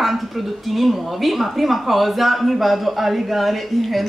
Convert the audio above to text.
Tanti prodottini nuovi, ma prima cosa mi vado a legare i